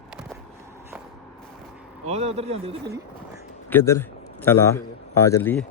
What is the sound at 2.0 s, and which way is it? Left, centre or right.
Speech, centre.